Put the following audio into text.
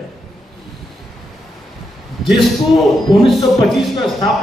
जिसको 1925 में स्थापना।